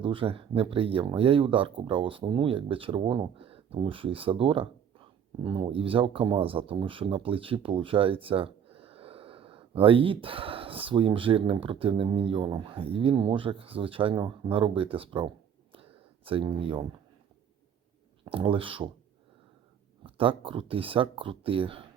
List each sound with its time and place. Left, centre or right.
0.0 s speech: right
15.7 s a sound: right
18.3 s speech: right
20.1 s speech: right